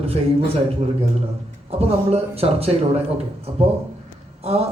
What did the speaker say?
ഒരു ഫേമസ് ആയിട്ടുള്ളൊരു ഗസലാണ്. അപ്പോൾ നമ്മൾ ചർച്ചയിലൂടെ ഓക്കെ, അപ്പോൾ ആ